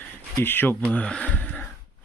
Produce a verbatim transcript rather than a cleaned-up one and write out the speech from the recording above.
І щоб е,